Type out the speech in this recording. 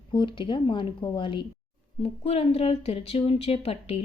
పూర్తిగా మానుకోవాలి. ముక్కు రంధ్రాలు తెరిచి ఉంచే పట్టీలు.